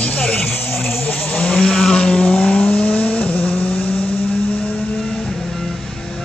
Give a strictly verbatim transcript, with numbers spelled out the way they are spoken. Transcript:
Ismeri az Európa-bajnokságon.